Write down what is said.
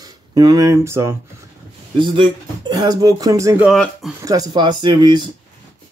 You know what I mean? So this is the Hasbro Crimson Guard Classified Series.